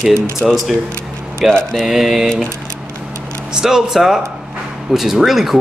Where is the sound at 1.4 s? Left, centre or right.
Centre.